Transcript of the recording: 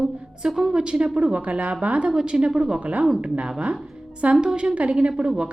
సుఖం వచ్చినప్పుడు ఒకలా, బాధ వచ్చినప్పుడు ఒకలా ఉంటున్నావా? సంతోషం కలిగినప్పుడు.